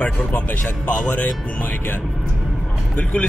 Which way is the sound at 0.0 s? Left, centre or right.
Left.